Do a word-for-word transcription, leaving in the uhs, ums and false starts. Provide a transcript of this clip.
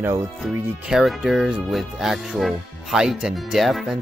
You know, three D characters with actual height and depth and